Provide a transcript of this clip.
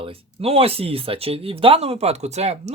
Ну, ось Іса. І в даному випадку це, ну,